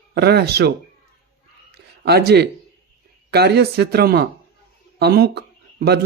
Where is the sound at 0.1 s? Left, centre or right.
Right.